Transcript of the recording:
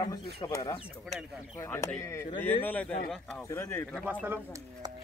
తీసుకుపోయారా? ఎన్ని బస్తాలు?